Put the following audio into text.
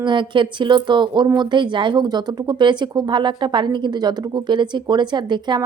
ক্ষেত ছিল, তো ওর মধ্যেই যাই হোক যতটুকু পেরেছি, খুব ভালো একটা পারিনি কিন্তু যতটুকু পেরেছি করেছি। আর দেখে আমার।